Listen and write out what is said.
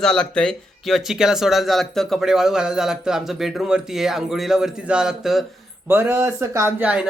जावं लागतंय किंवा चिक्याला सोडायला जावं लागतं, कपडे वाळू घालायला जावं लागतं, आमचं बेडरूमवरती आहे, आंघोळीला वरती जावं लागतं. बरंचसं काम जे आहे ना.